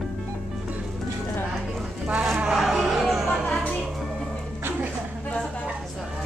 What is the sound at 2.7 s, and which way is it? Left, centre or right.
Music, centre.